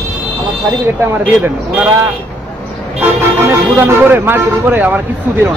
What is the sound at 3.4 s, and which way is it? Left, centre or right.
A man's voice, right.